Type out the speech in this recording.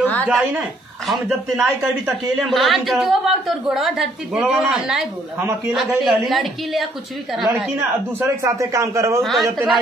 जाई ना, हम जब तेनाई करबी त अकेले हम बोला। हाँ, तो जो बाबू तोर गोड़वा धरती ते जो, हम नहीं बोलब। हम अकेले गई रहली ना। लड़की ले या कुछ भी करा। लड़की ना, अब दूसरे के साथे काम करबो। हाँ, जब तेनाई।